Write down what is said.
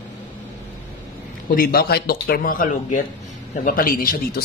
O diba, kahit doktor mga kalugit, nagpapalinis siya dito.